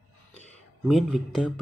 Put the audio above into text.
មានវីកទ័រ។